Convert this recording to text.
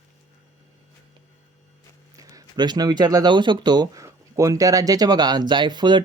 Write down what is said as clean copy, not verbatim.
प्रश्न विचारला जाऊ शकतो, कोणत्या राज्याच्या बघा जायफळ.